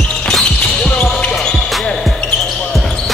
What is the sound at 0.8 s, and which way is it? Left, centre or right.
Basketball bounce, left.